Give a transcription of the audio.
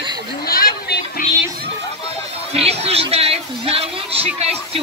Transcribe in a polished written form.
Главный приз присуждается за лучший костюм.